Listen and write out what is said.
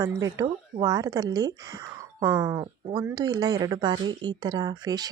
ಬಂದುಬಿಟ್ಟು ವಾರದಲ್ಲಿ ಒಂದು ಇಲ್ಲ ಎರಡು ಬಾರಿ ಈ ಥರ ಫೇಶಿಯಲ್.